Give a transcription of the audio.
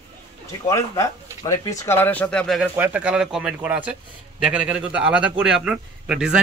ঠিক অরেঞ্জ না, মানে পিচ কালারের সাথে আপনার এখানে কয়েকটা কালারের কমেন্ট করা আছে। দেখেন এখানে কিন্তু আলাদা করে আপনার একটা ডিজাইন।